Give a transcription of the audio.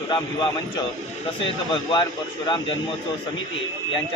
परशुराम युवा मंच तसेच भगवान परशुराम जन्मोत्सव समिती यांच्या.